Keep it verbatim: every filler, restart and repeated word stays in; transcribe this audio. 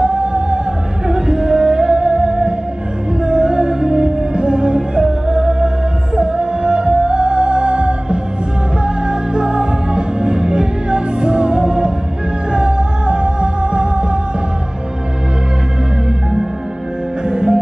그대 내게 단 한 사람 수많았던 기억 속으로.